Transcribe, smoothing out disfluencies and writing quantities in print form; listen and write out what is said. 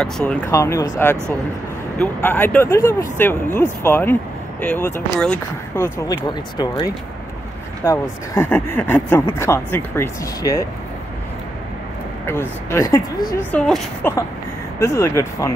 Excellent. Comedy was excellent. I don't. There's not much to say. It was fun. It was a really great story. That was that's some constant crazy shit. It was just so much fun. This is a good fun.